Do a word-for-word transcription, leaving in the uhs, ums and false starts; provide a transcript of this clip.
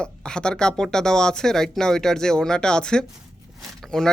হাতার কাপড়টা দেওয়া আছে। রাইট now এটার যে ওড়নাটা আছে, ওড়নার।